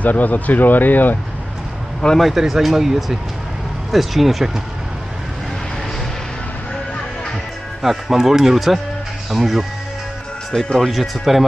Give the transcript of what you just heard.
Za 2, za 3 dolary, ale mají tady zajímavé věci. To je z Číny všechno. Tak, mám volné ruce a můžu si tady prohlížet, co tady.